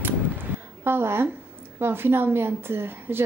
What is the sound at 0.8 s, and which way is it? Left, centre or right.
A woman's voice, right.